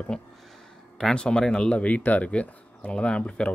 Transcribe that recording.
இருக்கும். டிரான்ஸ்ஃபார்மரே நல்லா வெயிட்டாக இருக்குது. அதனால தான் ஆம்ப்ளிஃபையர்.